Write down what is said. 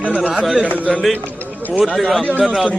సహకరించండి. పూర్తిగా అందరినీ.